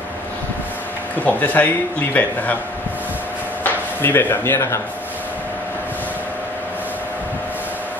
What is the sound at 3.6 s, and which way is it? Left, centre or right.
Speech, left.